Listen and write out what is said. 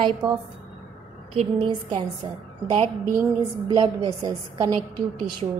Type of kidneys cancer, that being is blood vessels, connective tissue.